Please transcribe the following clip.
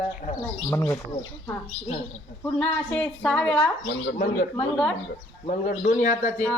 मनगट. हा, पुन्हा असे सहा वेळा. मनगट. मनगट. मनगट दोन्ही हाताचे.